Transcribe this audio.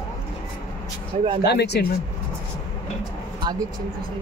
काय make sense? आगीच.